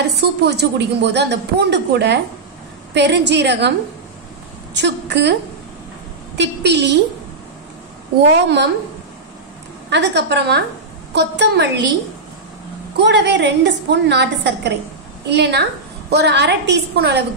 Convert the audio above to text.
Soup வச்சு குடிக்கும்போது அந்த பூண்டு கூட பெருஞ்சீரகம், சுக்கு, திப்பிலி, ஓமம், அதுக்கப்புறமா கொத்தமல்லி, கூடவே 2 ஸ்பூன் நாட்டு சர்க்கரை, இல்லைன்னா ஒரு அரை டீஸ்பூன் அளவுக்கு.